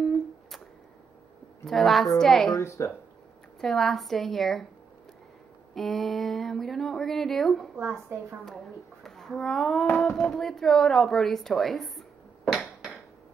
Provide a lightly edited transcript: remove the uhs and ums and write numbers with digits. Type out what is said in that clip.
It's our last day. It's our last day here. And we don't know what we're gonna do. Last day from a week from now. Probably throw out all Brody's toys.